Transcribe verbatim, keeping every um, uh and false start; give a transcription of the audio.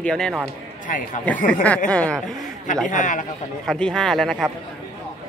เดียวแน่นอน ใช่ครับ มีหลายคัน คันที่ห้าแล้วครับคันนี้ คันที่ ห้า แล้วนะครับ